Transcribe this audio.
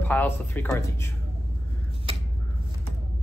Piles of 3 cards each.